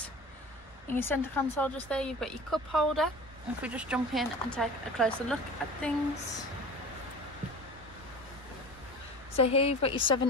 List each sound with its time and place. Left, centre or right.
0.9 s speech: centre
9.4 s a woman's voice: centre